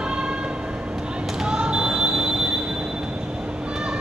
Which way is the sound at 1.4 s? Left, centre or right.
Centre.